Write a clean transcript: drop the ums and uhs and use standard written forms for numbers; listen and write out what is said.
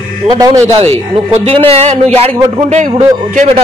ఇంకా డౌన్ అవుతుంది. నువ్వు కొద్దిగానే నువ్వు యాడికి పట్టుకుంటే ఇప్పుడు చేపెట్ట.